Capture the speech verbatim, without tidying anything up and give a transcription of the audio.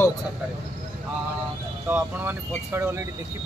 ଛକରେ। ତ ଆପଣମାନେ ପଛଆଡ଼େ ଅଲରେଡ଼ି ଦେଖି।